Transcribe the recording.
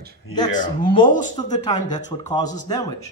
That's most of the time, that's what causes damage.